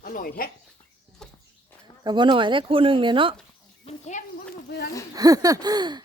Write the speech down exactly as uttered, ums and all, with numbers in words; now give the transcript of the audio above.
อร่อยแท้ ก็บ่หน่อยได้คู่หนึงเนี่ยเนาะ มันเข้มมันบ่เบือง